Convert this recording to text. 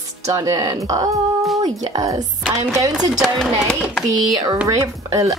Stunning. Oh yes. I'm going to donate the